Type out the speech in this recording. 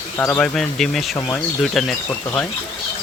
তারাবাইমের ডিমের সময় দুইটা নেট করতে হয়।